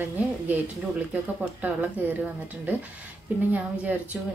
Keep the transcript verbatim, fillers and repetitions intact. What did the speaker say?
ഗേറ്റിന്റെ ഉള്ളിലേക്കൊക്കെ പൊട്ട വെള്ളം കയറി വന്നിട്ടുണ്ട്. പിന്നെ ഞാൻ വിചാരിച്ചു.